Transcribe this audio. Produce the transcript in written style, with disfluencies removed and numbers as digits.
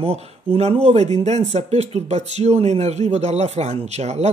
Una nuova ed intensa perturbazione in arrivo dalla Francia, la